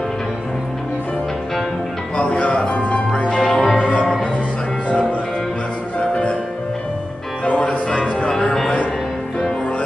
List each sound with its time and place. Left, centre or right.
2.1 s music: left
3.1 s music: left
3.7 s music: left
5.9 s music: left
7.4 s music: left